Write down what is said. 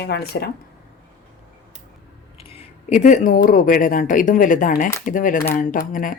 ഞാൻ കാണിച്ചു തരാം. ഇത് 100 രൂപയുടേതാണ് കേട്ടോ. ഇതും വലുതാണ്, ഇതും വലുതാണ് കേട്ടോ. അങ്ങനെ.